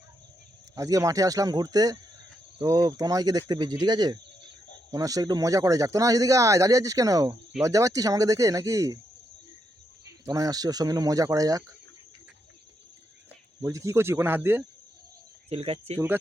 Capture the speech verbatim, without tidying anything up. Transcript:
আজকে মাঠে আসলাম ঘুরতে, তো তনয়কে দেখতে পেয়েছি, ঠিক আছে? তনয়ের সাথে একটু মজা করা যাক। তনয় এদিকে আয়, দাঁড়িয়ে আছিস কেন? লজ্জা পাচ্ছিস আমাকে দেখে নাকি? তনয় আসছে, ওর সঙ্গে একটু মজা করা যাক। বলছি কি করছিস ওখানে হাত দিয়ে? চুলকাচ্ছি। চুলকাচ্ছিস?